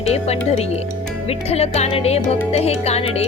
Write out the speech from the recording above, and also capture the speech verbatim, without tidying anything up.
पंढरिये, विठ्ठल कानडे भक्त हे कानडे.